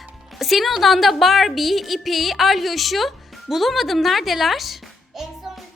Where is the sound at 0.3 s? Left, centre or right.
Centre.